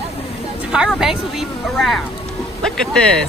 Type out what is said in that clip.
Tyra Banks will be around. Look at this.